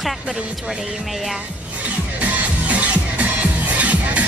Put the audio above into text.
Graag beroemd worden hiermee, ja.